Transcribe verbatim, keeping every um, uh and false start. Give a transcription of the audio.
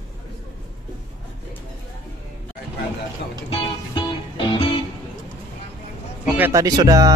Oke, tadi sudah.